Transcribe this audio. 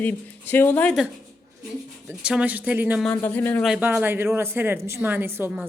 Şey olaydı. Çamaşır teliyle mandal hemen orayı bağlayıver, orası serermiş, manisi olmaz.